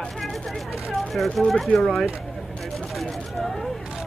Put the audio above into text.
Paris, a little bit to your right.